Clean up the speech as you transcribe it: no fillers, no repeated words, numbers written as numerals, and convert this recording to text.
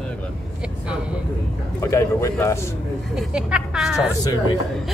I gave her whiplash. She's trying to sue me.